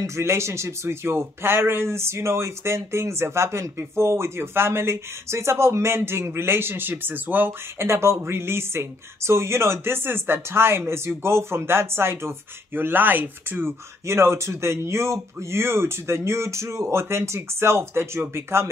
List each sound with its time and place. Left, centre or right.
0.0 s speech: right
7.8 s speech: right